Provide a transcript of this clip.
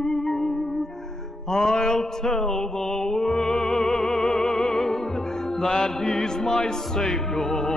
I'll tell the world that he's my Savior.